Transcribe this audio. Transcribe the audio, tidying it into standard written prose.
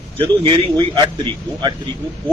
جدوں ہیئرنگ ہوئی 8 تاریخ نوں، 8 تاریخ نوں۔